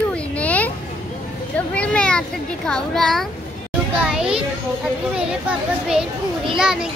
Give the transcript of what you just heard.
झूलने। तो फिर मैं आपको दिखाऊंगा। तो गाइस अभी मेरे पापा भेल पूरी लाने।